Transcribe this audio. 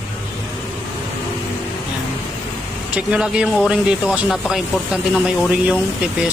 Yan. Check nyo lagi yung o-ring dito kasi napaka-importante na may o-ring yung TPS.